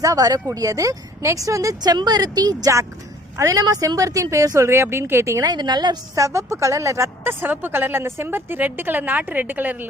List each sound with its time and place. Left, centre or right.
0.0 s a woman's voice: right
5.4 s a woman's voice: right
6.1 s a woman's voice: right
7.4 s a woman's voice: right